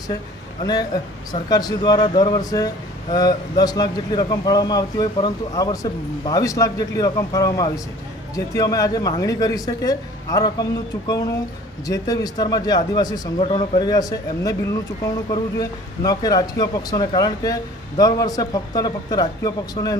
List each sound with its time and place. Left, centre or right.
0.6 s a man's voice: centre
11.9 s a man's voice: centre
16.0 s a man's voice: centre